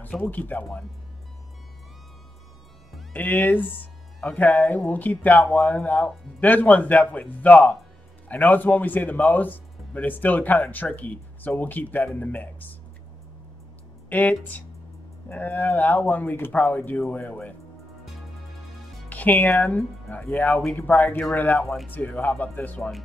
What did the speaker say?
So we'll keep that one. Is, okay, we'll keep that one. This one's definitely the. I know it's one we say the most, but it's still kind of tricky, so we'll keep that in the mix. It, that one we could probably do away with. Can, yeah, we could probably get rid of that one too. How about this one?